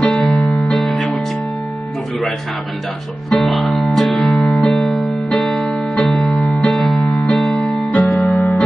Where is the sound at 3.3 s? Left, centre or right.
Centre.